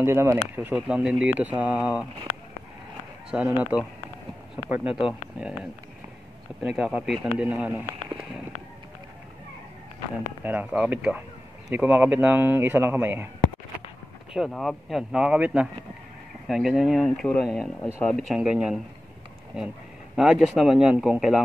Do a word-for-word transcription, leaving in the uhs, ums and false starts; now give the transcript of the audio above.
Din naman eh. Susuot lang din dito sa sa ano na to, sa part na to. Ayan, ayan. Sa pinagkakapitan din ng ano. Ayan. Ayan, ayan, kakabit ko. Hindi ko makabit ng isa lang kamay eh. So, nakakabit, yan, nakakabit na. Yan, ganyan yung itsura niya. Yan, sabit siyang ganyan. Yan. Na-adjust naman yan kung kailangan.